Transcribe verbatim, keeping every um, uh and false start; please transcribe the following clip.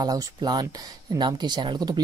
House plan नाम के channel को। तो।